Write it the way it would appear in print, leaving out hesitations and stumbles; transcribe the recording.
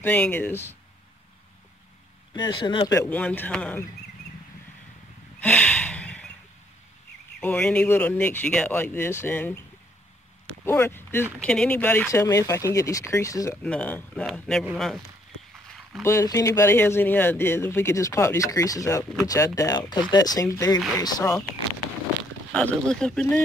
Thing is messing up at one time. Or any little nicks you got like this, and or just, can anybody tell me if I can get these creases? Nah, never mind. But if anybody has any ideas, if we could just pop these creases out, which I doubt, because that seems very, very soft. How's it look up in there?